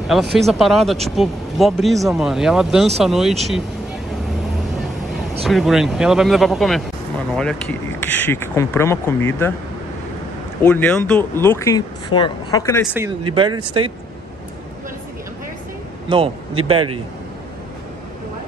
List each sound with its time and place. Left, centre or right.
0.1 s speech: centre
5.4 s speech: centre
10.6 s speech: centre
13.3 s speech: centre
16.1 s a man's voice: centre